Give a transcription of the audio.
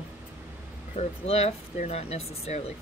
Curved left, they're not necessarily